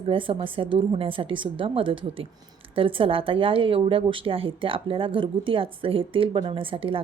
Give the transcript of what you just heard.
सगळ्या समस्या दूर होण्यासाठी सुद्धा मदत होते. तर चला आता या एवढ्या गोष्टी आहेत त्या आपल्याला घरगुती आज हे तेल बनवण्यासाठी.